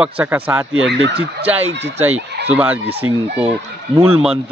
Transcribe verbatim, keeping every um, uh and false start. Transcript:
पक्षका साथीहरूले चिच्चाइ चिच्चाइ सुभाष घिसिङको मूल मन्त्र।